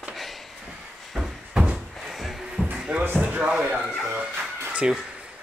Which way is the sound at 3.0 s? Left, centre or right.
Right.